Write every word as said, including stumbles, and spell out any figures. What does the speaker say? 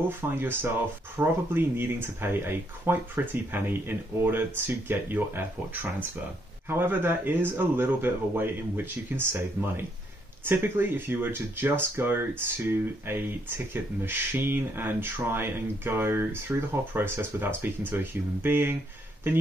Find yourself probably needing to pay a quite pretty penny in order to get your airport transfer. However, there is a little bit of a way in which you can save money. Typically, if you were to just go to a ticket machine and try and go through the whole process without speaking to a human being, then you